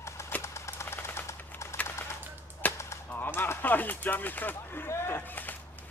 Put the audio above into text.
Oh no, you jammy.